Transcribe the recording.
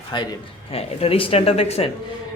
High rim. হ্যাঁ, এটার স্ট্যান্ডটা দেখছেন?